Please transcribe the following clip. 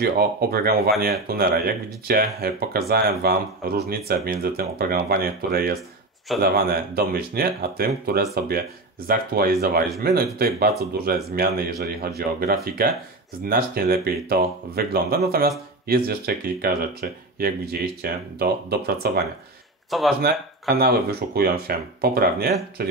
O oprogramowanie tunera. Jak widzicie, pokazałem Wam różnicę między tym oprogramowaniem, które jest sprzedawane domyślnie, a tym, które sobie zaktualizowaliśmy. No i tutaj bardzo duże zmiany, jeżeli chodzi o grafikę. Znacznie lepiej to wygląda. Natomiast jest jeszcze kilka rzeczy, jak widzieliście, do dopracowania. Co ważne, kanały wyszukują się poprawnie, czyli